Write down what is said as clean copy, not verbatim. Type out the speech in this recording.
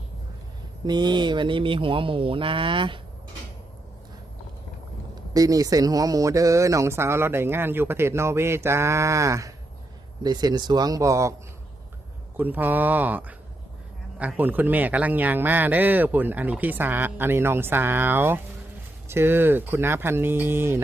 นี่วันนี้มีหัวหมูนะ ปีนี้เส้นหัวหมูเด้อน้องสาวเราได้งานอยู่ประเทศนอร์เวย์จ้า ได้เส้นสวงบอก คุณพ่อ อ่ะผุนคุณแม่กำลังยางมาเด้อผุนอันนี้พี่สาอันนี้น้องสาว ชื่อคุณน้าพันนี